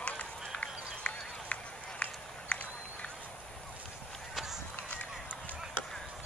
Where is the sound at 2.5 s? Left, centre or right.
Left.